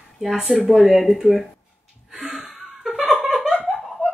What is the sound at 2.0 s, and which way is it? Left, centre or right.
Laughter, centre.